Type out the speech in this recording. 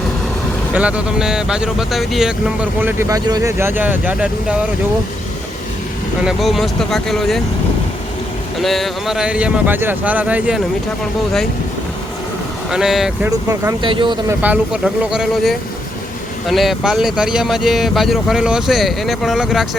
પહેલાં તો તમને બાજરો બતાવી દઈએ. એક નંબર ક્વોલિટી બાજરો છે, જાજા જાડા ડુંડાવાળો જોવો અને બહુ મસ્ત પાકેલો છે. અને અમારા એરિયામાં બાજરા સારા થાય છે અને મીઠા પણ બહુ થાય. અને ખેડૂત પણ ખામચાઈ જોવો તમે, પાલ ઉપર ઢગલો કરેલો છે અને પાલની તરિયામાં જે બાજરો કરેલો હશે એને પણ અલગ રાખશે.